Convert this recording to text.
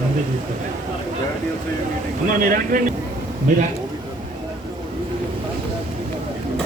ముందే చూస్తారు. అమ్మా, మీరు వెనక్కి రండి. మీరు.